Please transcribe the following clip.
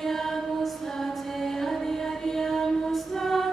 Adeamus latte, adeamus.